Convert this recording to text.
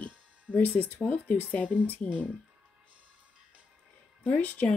verses 12 through 17. 1 John.